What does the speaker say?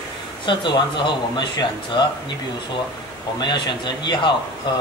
设置完之后，我们选择，你比如说我们要选择1号。